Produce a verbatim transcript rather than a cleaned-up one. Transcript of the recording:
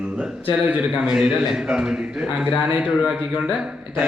ചെലവ് ചുരുക്കാൻ വേണ്ടിയിട്ട് അല്ലേ? ചുരുക്കാൻ വേണ്ടിയിട്ട്. ആ ഗ്രാനൈറ്റ് ഒഴിവാക്കിക്കൊണ്ട്.